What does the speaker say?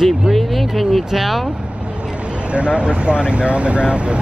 Is he breathing? Can you tell? They're not responding. They're on the ground.